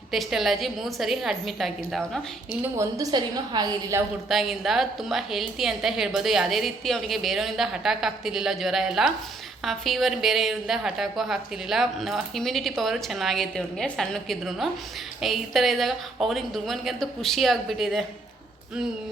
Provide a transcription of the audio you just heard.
Test allergy 3 ಸರಿ admit ಆಗಿದ್ದ ಅವನು. ಇನ್ನು ಒಂದು ಸರಿನೂ ಆಗಿರಲಿಲ್ಲ ಹುಟ್ಟಿದಾಗಿಂದ. ತುಂಬ ಹೆಲ್ತಿ ಅಂತ ಹೇಳ್ಬೋದು. ಯಾವುದೇ ರೀತಿ ಅವನಿಗೆ ಬೇರೆಯವರಿಂದ ಅಟ್ಯಾಕ್ ಆಗ್ತಿರ್ಲಿಲ್ಲ, ಜ್ವರ ಎಲ್ಲ, ಫೀವರ್ ಬೇರೆಯವರಿಂದ ಅಟ್ಯಾಕು ಆಗ್ತಿರ್ಲಿಲ್ಲ. ಇಮ್ಯುನಿಟಿ ಪವರು ಚೆನ್ನಾಗೈತೆ ಅವನಿಗೆ ಸಣ್ಣಕ್ಕಿದ್ರೂ. ಈ ಥರ ಇದ್ದಾಗ ಅವನಿಗೆ ಧ್ರುವನಿಗಂತೂ ಖುಷಿ ಆಗಿಬಿಟ್ಟಿದೆ.